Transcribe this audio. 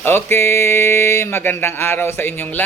Okay, magandang araw sa inyong lahat.